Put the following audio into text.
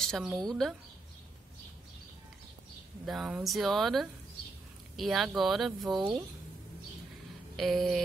Esta muda da 11 horas e agora vou